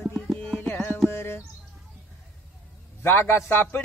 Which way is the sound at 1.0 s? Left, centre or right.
Left.